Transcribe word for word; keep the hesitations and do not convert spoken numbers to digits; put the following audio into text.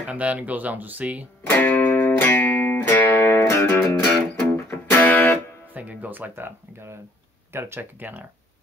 And then it goes down to C. I think it goes like that. I gotta, gotta check again here.